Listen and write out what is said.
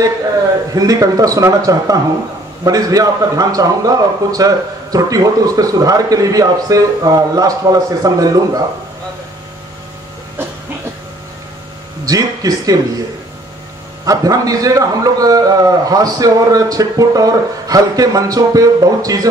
एक हिंदी कविता सुनाना चाहता हूं। मनीष भैया, आपका ध्यान चाहूंगा और कुछ त्रुटि हो तो उसके सुधार के लिए भी आपसे लास्ट वाला सेशन में लूंगा। जीत किसके लिए? आप ध्यान दीजिएगा, हम लोग हास्य और छिटपुट और हल्के मंचों पे बहुत चीजें।